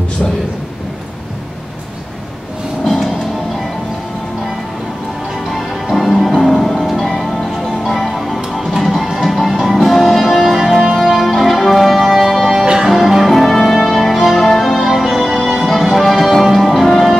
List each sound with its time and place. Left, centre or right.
2.8 s vehicle: centre
5.5 s music: centre
8.4 s music: centre
12.6 s music: centre